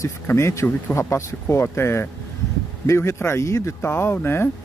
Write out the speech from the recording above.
Especificamente, eu vi que o rapaz ficou até meio retraído e tal, né?